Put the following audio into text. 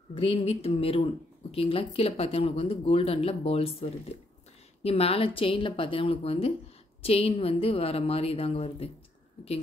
Green with maroon. ஓகேங்களா? கீழே பார்த்தீங்கன்னா உங்களுக்கு வந்து கோல்டனில் பால்ஸ் வருது. இங்கே மேலே செயினில் பார்த்தீங்கன்னா உங்களுக்கு வந்து செயின் வந்து வேறு மாதிரி தாங்க வருது. ஓகேங்களா?